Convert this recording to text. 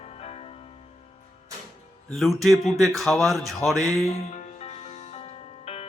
লুটে পুটে খাওয়ার ঝড়ে।